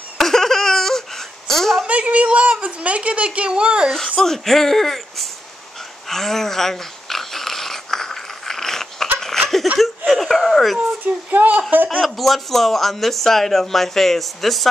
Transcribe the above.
Stop making me laugh. It's making it get worse. It hurts. It hurts. Oh dear God. I have blood flow on this side of my face. This side.